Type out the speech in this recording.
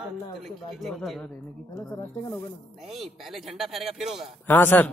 नहीं, पहले झंडा फहरेगा फिर होगा। हाँ सर।